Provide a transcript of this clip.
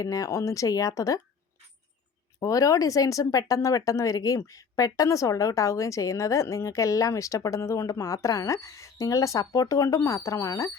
പിന്നെ ഒന്നും ചെയ്യാത്തത്. ഓരോ ഡിസൈൻസും പെട്ടെന്ന് പെട്ടെന്ന് വരികയും പെട്ടെന്ന് സോൾഡ് ഔട്ട് ആവുകയും ചെയ്യുന്നത് നിങ്ങൾക്കെല്ലാം ഇഷ്ടപ്പെടുന്നത് കൊണ്ട് മാത്രമാണ്, നിങ്ങളുടെ സപ്പോർട്ട് കൊണ്ടും മാത്രമാണ്.